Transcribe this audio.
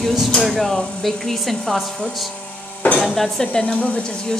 Used for bakeries and fast foods, and that's the 10 number which is used.